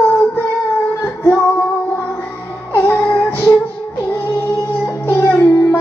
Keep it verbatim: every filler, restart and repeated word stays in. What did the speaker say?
Open the door and you feel in.